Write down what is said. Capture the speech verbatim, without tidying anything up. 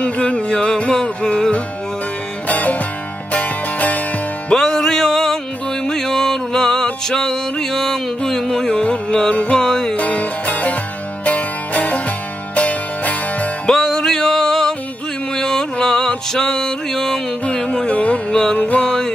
Dünya malı vay. Bağırıyorum duymuyorlar, çağırıyorum duymuyorlar vay. Bağırıyorum duymuyorlar, çağırıyorum duymuyorlar vay.